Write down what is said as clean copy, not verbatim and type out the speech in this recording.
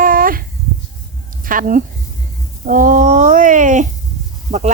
คัน โอ้ย บัก